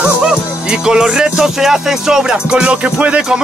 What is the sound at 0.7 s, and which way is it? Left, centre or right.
Music, centre.